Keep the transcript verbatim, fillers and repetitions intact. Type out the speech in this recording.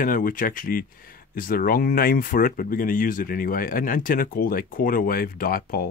Which actually is the wrong name for it, but we're going to use it anyway. An antenna called a quarter wave dipole.